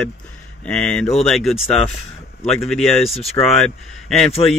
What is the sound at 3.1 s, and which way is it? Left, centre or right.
Speech, left.